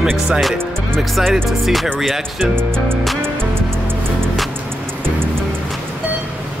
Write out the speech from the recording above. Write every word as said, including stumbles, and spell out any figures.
I'm excited. I'm excited to see her reaction.